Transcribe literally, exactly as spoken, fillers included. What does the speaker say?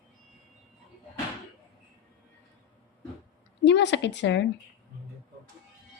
Hindi masakit, sir? Hindi po.